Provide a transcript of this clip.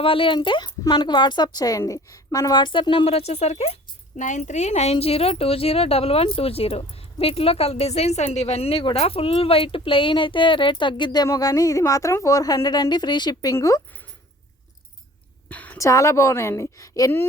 కావాలి అంటే మనకు వాట్సాప్ చేయండి. మన వాట్సాప్ నెంబర్ వచ్చేసరికి 9390201120. వీటిలో కలర్ డిజైన్స్ అండి ఇవన్నీ కూడా. Full white plain అయితే రేట్ తగ్గిద్దేమో కానీ ఇది మాత్రం 400 అండి, ఫ్రీ షిప్పింగు. చాలా బాగున్నాయండి. ఎన్ని.